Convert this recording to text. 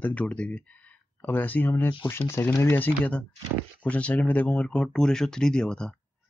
तक जोड़ देंगे। अब ऐसे ही हमने क्वेश्चन सेकंड में भी ऐसे ही किया था। क्वेश्चन सेकंड में देखो मेरे को 2:3 दिया हुआ था।